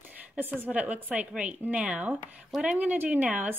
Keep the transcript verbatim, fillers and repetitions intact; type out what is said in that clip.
This is what it looks like right now. What I'm gonna do now is